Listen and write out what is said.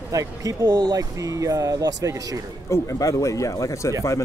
Like people like the Las Vegas shooter. Oh, and by the way, yeah, like I said, 5 minutes.